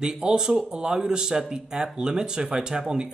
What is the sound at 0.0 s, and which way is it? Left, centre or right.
Speech, right.